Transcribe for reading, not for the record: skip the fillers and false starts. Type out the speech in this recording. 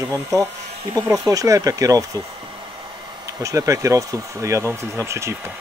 Wam to i po prostu oślepia kierowców. Oślepia kierowców jadących z naprzeciwka.